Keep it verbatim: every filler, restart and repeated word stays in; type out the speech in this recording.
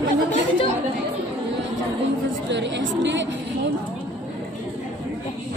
Dari S D.